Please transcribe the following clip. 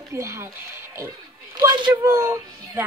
You had a wonderful.